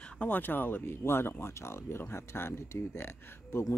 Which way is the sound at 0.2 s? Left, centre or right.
Left.